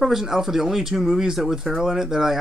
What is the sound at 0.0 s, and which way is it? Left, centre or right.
Speech, centre.